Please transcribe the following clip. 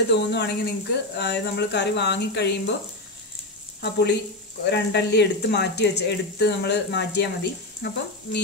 തോന്നുവാണെങ്കിൽ നിങ്ങൾക്ക് നമ്മൾ കറി വാങ്ങിക്കഴിയുമ്പോൾ ആ പുളി രണ്ടല്ലി എടുത്ത് നമ്മൾ മാറ്റിയാൽ മതി. അപ്പം.